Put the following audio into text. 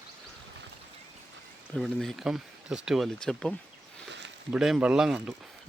ഇവിടെ നീക്കം ജസ്റ്റ് വലിച്ചപ്പം ഇവിടെയും വെള്ളം കണ്ടു.